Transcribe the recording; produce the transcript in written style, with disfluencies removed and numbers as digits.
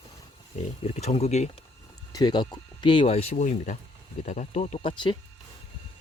네, 이렇게 전극이 뒤에가 BAY 15입니다. 여기다가 또 똑같이.